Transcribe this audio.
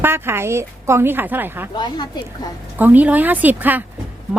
ป้าขายกองนี้ขายเท่าไหร่คะ 150ค่ะ กองนี้150ค่ะ